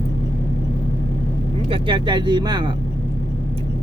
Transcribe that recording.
แต่แกใจดีมากอ่ะ